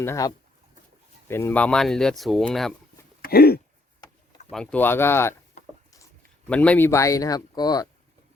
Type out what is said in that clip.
นะครับ เป็นบราห์มันเลือดสูงนะครับ บางตัวก็ มันไม่มีใบนะครับ ก็